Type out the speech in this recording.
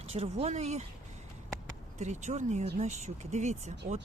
Червоної, три чорної і одна щуки. Дивіться, от.